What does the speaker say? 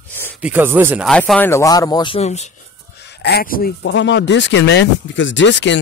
Because listen, I find a lot of mushrooms actually while I'm out disking, man, because disking